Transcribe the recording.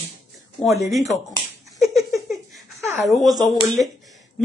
Wọn ò lè rí nǹkan kan. Àròwó sanwó lé.